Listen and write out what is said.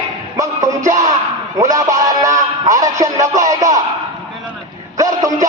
मग तुमच्या मुलाबाळांना आरक्षण नको आहे का? जर तुमच्या